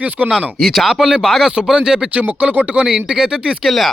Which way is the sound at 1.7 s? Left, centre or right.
Right.